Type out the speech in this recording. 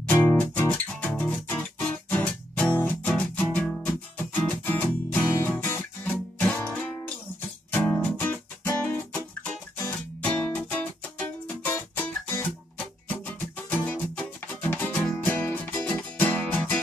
(no speech)